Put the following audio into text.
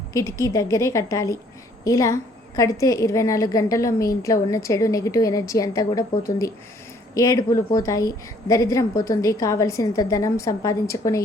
కిటికీ దగ్గరే కట్టాలి. ఇలా కడితే 24 గంటల్లో మీ ఇంట్లో ఉన్న చెడు నెగిటివ్ ఎనర్జీ అంతా కూడా పోతుంది. ఏడుపులు పోతాయి, దరిద్రం పోతుంది, కావలసినంత ధనం సంపాదించుకునే.